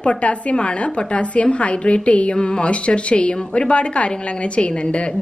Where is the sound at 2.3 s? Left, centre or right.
Left.